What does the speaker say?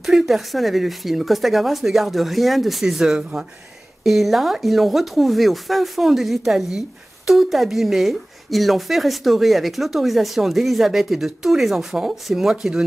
Plus personne n'avait le film. Costa Gavras ne garde rien de ses œuvres. Et là, ils l'ont retrouvé au fin fond de l'Italie, tout abîmé. Ils l'ont fait restaurer avec l'autorisation d'Elisabeth et de tous les enfants. C'est moi qui ai donné.